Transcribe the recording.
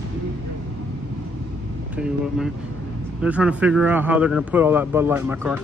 Tell you what, man. They're trying to figure out how they're going to put all that Bud Light in my car.